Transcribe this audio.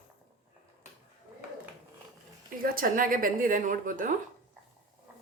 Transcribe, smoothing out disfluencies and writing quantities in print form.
ಈಗ ಚೆನ್ನಾಗೆ ಬೆಂದಿದೆ, ನೋಡ್ಬೋದು.